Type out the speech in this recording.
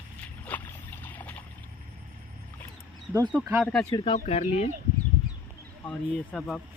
दोस्तों खाद का छिड़काव कर लिए और ये सब अब।